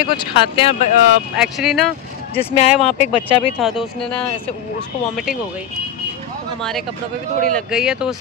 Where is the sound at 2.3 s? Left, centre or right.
Centre.